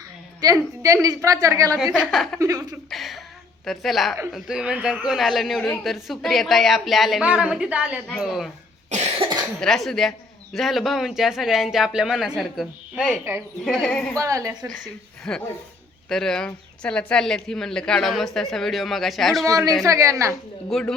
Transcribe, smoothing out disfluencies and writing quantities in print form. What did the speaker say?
त्यांनी प्रचार केला तिथं. तर चला, तुम्ही म्हणता कोण आलं निवडून, तर सुप्रियाताई आपल्या आल्या निवडून. बारामतीत आल्या. हो, तर असू द्या, झालं भाऊंच्या सगळ्यांच्या आपल्या मनासारखं होय. काय पळाल्या सरशी. तर चला, चालल्यात ही, म्हणलं काढा मस्त असा व्हिडिओ मग. गुड मॉर्निंग सगळ्यांना. गुड.